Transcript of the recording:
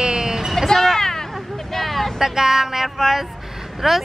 Tegang, nervous. Terus.